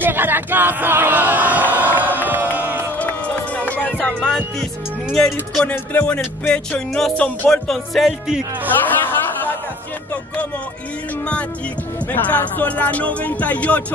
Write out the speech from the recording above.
Llegar a casa. Sos una falsa mantis, Miñeris con el trébol en el pecho y no son Bolton Celtic. Vaca siento como Illmatic, me calzo la 98.